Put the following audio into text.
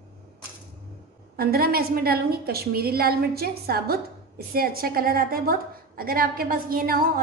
15 मैं इसमें डालूंगी कश्मीरी लाल मिर्चें साबुत, इससे अच्छा कलर आता है बहुत। अगर आपके पास ये ना हो।